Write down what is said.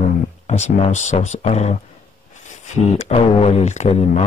أسمع الصوت R في أول الكلمة.